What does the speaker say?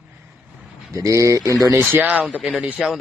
Jadi Indonesia untuk Indonesia.